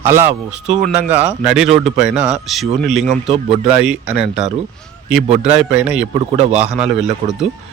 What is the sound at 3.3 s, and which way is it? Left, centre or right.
Speech, right.